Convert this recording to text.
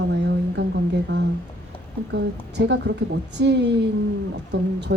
인간관계가. 그러니까 제가 그렇게 멋진 어떤 저의